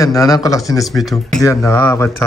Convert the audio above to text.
أنا نقول لك شنو سميتو ديالنا، ها هو.